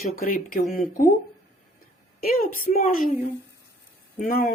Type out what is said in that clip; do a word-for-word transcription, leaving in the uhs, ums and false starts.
Рибки в муку і обсмажую на.